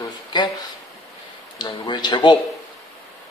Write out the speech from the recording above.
줄게. 그다음 요거의 제곱.